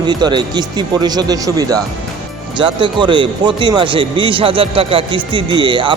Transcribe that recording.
ভিতরে কিস্তি পরিশোধের সুবিধা, যাতে করে প্রতি মাসে 20,000 টাকা কিস্তি দিয়ে।